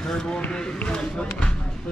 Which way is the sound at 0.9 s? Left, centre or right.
Centre.